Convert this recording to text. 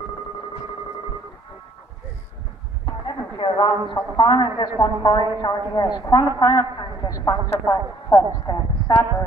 11 clear rounds so far in this 148 RDS qualifier, kindly sponsored by Homestead Saddlery.